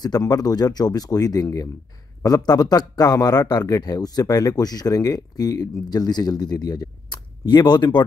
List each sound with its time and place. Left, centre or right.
0.0 s speech: left